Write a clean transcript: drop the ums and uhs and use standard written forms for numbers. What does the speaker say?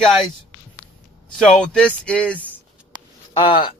Guys, so this is